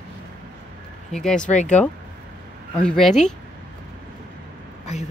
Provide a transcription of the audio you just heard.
You guys ready to go? Are you ready? Are you